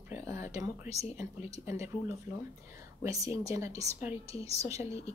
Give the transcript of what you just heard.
Democracy and the rule of law. We're seeing gender disparity, socially.